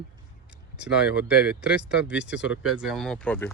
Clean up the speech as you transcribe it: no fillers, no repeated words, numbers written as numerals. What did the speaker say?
Ціна його 9300, 245 заявленого пробігу.